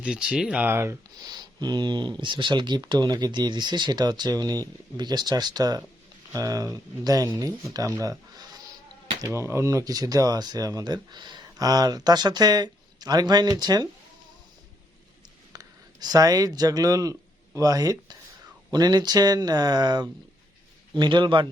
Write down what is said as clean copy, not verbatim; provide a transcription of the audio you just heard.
দিচ্ছি। আর স্পেশাল গিফটও ওনাকে দিয়ে দিচ্ছি, সেটা হচ্ছে উনি বিকাশ চার্জটা দেননি, ওটা আমরা এবং অন্য কিছু দেওয়া আছে আমাদের। আর তার সাথে আরেক ভাই নিচ্ছেন সাইদ জগলুল ওয়াহিদ, উনি নিচ্ছেন মিডল।